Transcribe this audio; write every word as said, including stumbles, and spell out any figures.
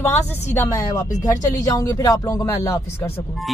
वहाँ से सीधा मैं वापस घर चली जाऊंगी, फिर आप लोगों को मैं अल्लाह हाफिज कर सकूंगी।